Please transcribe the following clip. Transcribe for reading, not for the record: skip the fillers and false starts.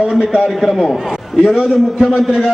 కార్యక్రమం. ఈ రోజు ముఖ్యమంత్రి గారు.